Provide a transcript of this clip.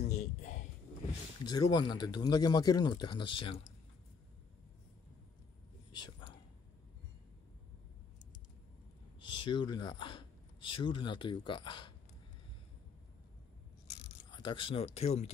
に0番なんてどんだけ負けるのって話じゃん。よいしょ。シュールな、シュールなというか、私の手を見て。